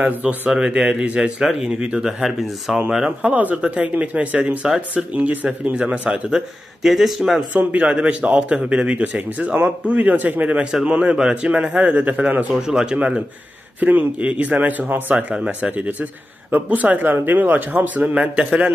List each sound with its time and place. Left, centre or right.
0.0 s speech: right
0.5 s speech: centre
3.2 s speech: right
6.0 s speech: centre
6.8 s speech: centre
7.5 s speech: right
10.6 s speech: centre
10.9 s speech: right
12.5 s speech: centre; by 15.1 s right
15.3 s speech: centre
16.5 s speech: right